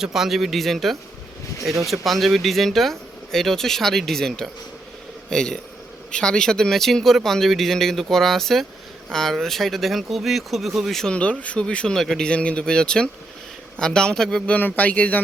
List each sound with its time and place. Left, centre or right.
0.0 s speech: centre
11.1 s speech: centre
14.5 s speech: centre